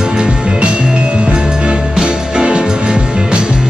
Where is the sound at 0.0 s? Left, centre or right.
Right.